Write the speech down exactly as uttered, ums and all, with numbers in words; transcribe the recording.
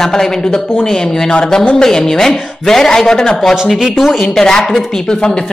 I went to the Pune M U N or the Mumbai M U N, where I got an opportunity to interact with people from different